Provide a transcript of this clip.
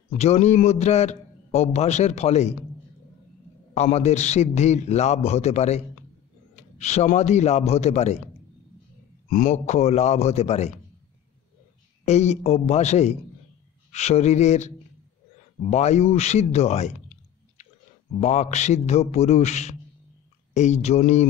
যোনি মুদ্রার অভ্যাসের ফলে আমাদের সিদ্ধি লাভ হতে পারে, সমাধি লাভ হতে পারে, মোক্ষ লাভ হতে পারে। এই অভ্যাসে শরীরের বায়ু সিদ্ধ হয়। বাকসিদ্ধ পুরুষ এই যোনি।